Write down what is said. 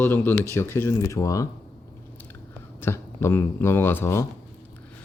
정도는 기억해 주는 게 좋아. 자, 넘어가서.